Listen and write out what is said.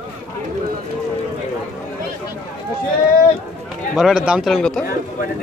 বড় ভাইটার দাম চালেন কত?